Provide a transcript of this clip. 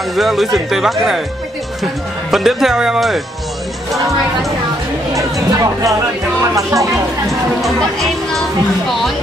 Giữa núi rừng Tây Bắc cái này. Phần tiếp theo em ơi. Bọn em có.